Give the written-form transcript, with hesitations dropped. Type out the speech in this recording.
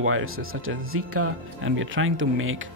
Viruses such as Zika, and we are trying to make